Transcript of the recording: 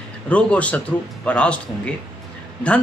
रोग और शत्रु परास्त होंगे। धन।